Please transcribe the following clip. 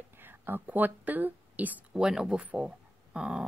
Quarter is 1 over 4.